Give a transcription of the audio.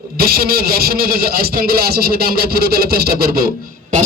দর্শনীয় যে স্থানগুলো আছে সেটা আমরা ফুটে তোলার চেষ্টা করব।